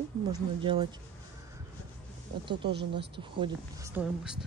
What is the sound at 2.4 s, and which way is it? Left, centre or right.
Speech, centre.